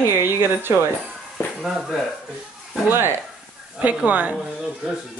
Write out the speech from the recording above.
Here, you get a choice. Not that. What? Pick one.